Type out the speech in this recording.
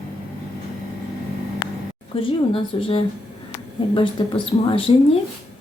Коржі у нас вже, як бачите, посмажені.